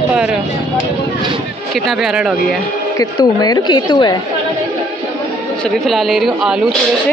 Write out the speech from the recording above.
पर कितना प्यारा डॉगी है, कित्तू, मेरे केतु है। सभी फिलहाल ले रही हूँ आलू थोड़े से।